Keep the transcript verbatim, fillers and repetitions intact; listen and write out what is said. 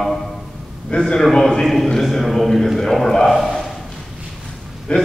This interval is equal to this interval because they overlap. This